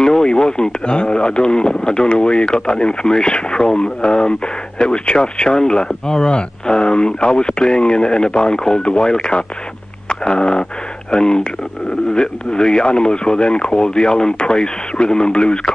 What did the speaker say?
No, he wasn't. No? I don't know where you got that information from. It was Chas Chandler. All right. I was playing in a band called the Wildcats, and the Animals were then called the Alan Price Rhythm and Blues.